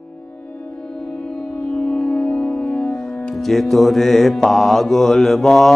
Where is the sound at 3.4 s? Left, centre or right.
Centre.